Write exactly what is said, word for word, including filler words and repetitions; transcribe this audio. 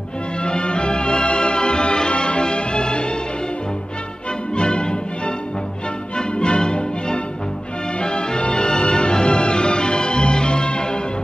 (no speech)